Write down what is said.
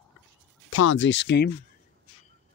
Ponzi scheme.